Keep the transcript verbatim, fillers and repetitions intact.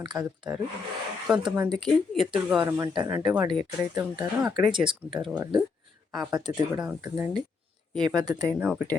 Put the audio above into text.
కదుపుతారు. కొంతమందికి ఎత్తుడు గౌరమ్మ అంటారు. అంటే వాళ్ళు ఎక్కడైతే ఉంటారో అక్కడే చేసుకుంటారు వాళ్ళు. ఆ పద్ధతి కూడా ఉంటుందండి. ఏ పద్ధతి అయినా ఒకటే.